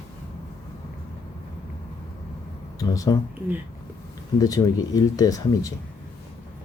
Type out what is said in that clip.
그래서 네. 근데 지금 이게 1대 3이지.